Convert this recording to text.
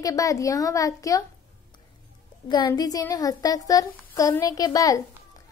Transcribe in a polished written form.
के बाद यह वाक्य गांधी जी ने हस्ताक्षर करने के बाद।